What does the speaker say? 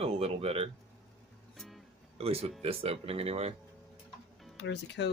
A little better. At least with this opening, anyway. There's a